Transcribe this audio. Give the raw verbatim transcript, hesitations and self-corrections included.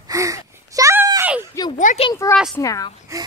Shy! You're working for us now.